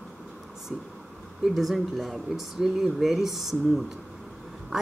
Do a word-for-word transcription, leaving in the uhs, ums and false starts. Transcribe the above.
See, it doesn't lag, it's really very smooth.